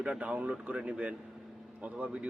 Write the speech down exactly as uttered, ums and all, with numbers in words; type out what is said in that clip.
Download করে নেবেন অথবা ভিডিও।